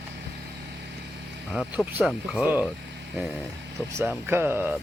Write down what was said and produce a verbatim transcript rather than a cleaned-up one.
아, 톱삼 컷. 예, 톱삼 컷.